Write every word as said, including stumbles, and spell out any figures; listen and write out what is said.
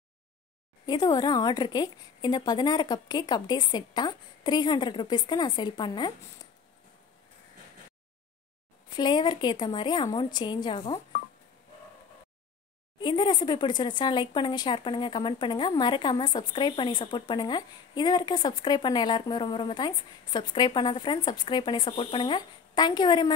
இது ஒரு order cake. இந்த பதினாறு கப் கேக் அப்படியே செட்டாக த்ரீ ஹண்ட்ரட் ருபீஸ்க்கு நான் செல் பண்ணேன். ஃப்ளேவருக்கு ஏற்ற மாதிரி அமௌண்ட் சேஞ்ச் ஆகும். இந்த ரெசிபி பிடிச்சிருந்துச்சா லைக் பண்ணுங்கள், ஷேர் பண்ணுங்கள், கமெண்ட் பண்ணுங்கள். மறக்காமல் சப்ஸ்கிரைப் பண்ணி சப்போர்ட் பண்ணுங்கள். இது வரைக்கும் சப்ஸ்கிரைப் பண்ண எல்லாருக்குமே ரொம்ப ரொம்ப thanks. Subscribe பண்ணாத ஃப்ரெண்ட்ஸ் சப்ஸ்கிரைப் பண்ணி சப்போர்ட் பண்ணுங்கள். Thank you very much.